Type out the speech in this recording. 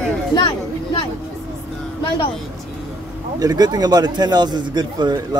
Nine. $9. Yeah, the good thing about the $10 is good for